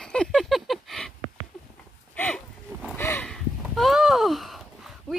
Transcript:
Oh, we